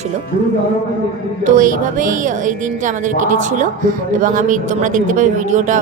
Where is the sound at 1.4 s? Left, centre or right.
Right.